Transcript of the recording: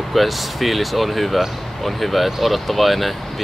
Fiilis on hyvä, että odottavainen.